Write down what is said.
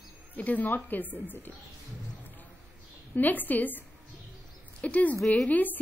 It is not case sensitive. Next is, it is very